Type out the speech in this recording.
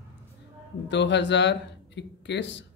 2021।